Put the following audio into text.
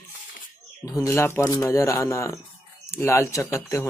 धुंधलापन नजर आना, लाल चकत्ते।